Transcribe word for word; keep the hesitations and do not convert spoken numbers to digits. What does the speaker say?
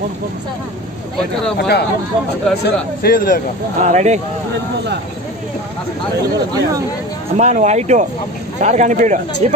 Ready అమ్మా, నువ్వు height sir కనిపించడు.